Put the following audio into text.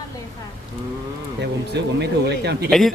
เลยค่ะ แต่ผมซื้อผมไม่ถูกเลยเจ้านี้ ไอ้ที่